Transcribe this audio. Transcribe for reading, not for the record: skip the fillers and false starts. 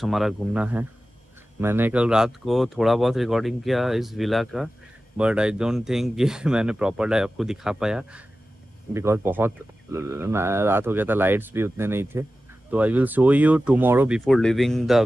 हमारा घूमना है। मैंने कल रात को थोड़ा बहुत रिकॉर्डिंग किया इस विला का, but I don't think कि मैंने प्रॉपरली आपको दिखा पाया, because बहुत रात हो गया था, लाइट्स भी उतने नहीं थे। तो I will show you tomorrow before leaving the.